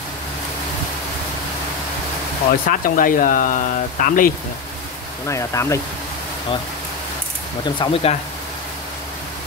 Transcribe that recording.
Rồi sát trong đây là 8 ly. Chỗ này là 8 ly. Rồi 160k.